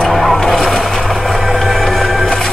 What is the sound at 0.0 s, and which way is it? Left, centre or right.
Vehicle, centre.